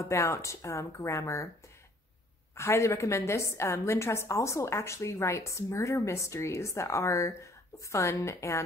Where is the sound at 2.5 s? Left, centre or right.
Left.